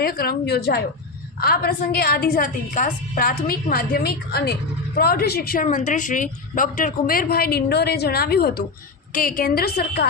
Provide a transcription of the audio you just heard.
કાર્યક્રમ યોજાયો. આ પ્રસંગે આદિજાતિ વિકાસ, પ્રાથમિક, માધ્યમિક અને પ્રૌઢ શિક્ષણ મંત્રી શ્રી ડોક્ટર કુબેરભાઈ ડિંડોરે જણાવ્યું હતું કે કેન્દ્ર સરકાર.